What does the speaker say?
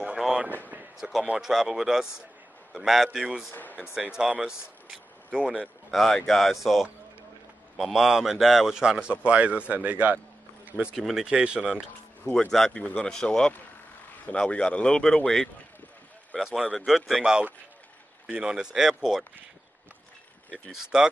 Going on. So come on, travel with us. The Matthews and St. Thomas doing it. All right, guys, so my mom and dad was trying to surprise us and they got miscommunication on who exactly was going to show up. So now we got a little bit of wait, but that's one of the good things about being on this airport. If you're stuck,